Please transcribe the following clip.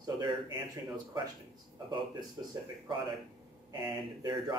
So they're answering those questions about this specific product, and they're